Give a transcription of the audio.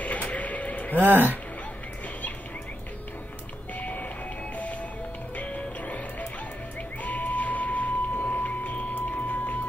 Ah.